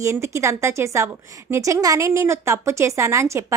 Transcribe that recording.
ఎందుకు ఇదంతా చేశావు, నిజంగానే నేను తప్పు చేశానా అని చెప్పి.